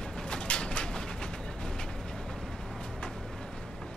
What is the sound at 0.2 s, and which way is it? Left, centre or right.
Bird, left.